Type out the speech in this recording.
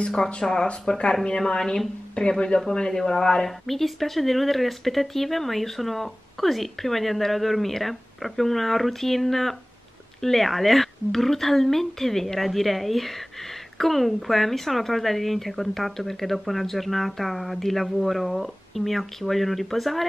Scoccio a sporcarmi le mani perché poi dopo me le devo lavare. Mi dispiace deludere le aspettative, ma io sono così prima di andare a dormire. Proprio una routine leale, brutalmente vera direi. Comunque mi sono tolta le lenti a contatto perché dopo una giornata di lavoro i miei occhi vogliono riposare.